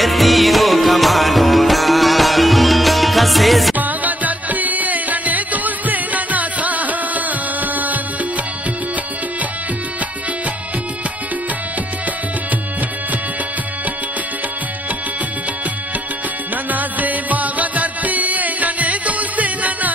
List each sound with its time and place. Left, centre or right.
0.0 s music: centre
3.7 s music: right
16.7 s music: right